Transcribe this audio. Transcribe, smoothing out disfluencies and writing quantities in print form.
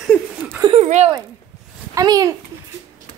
Really? I mean,